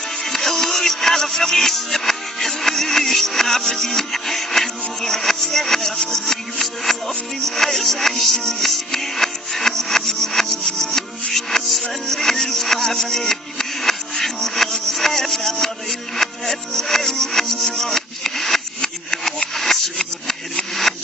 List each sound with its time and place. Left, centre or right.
0.2 s music: centre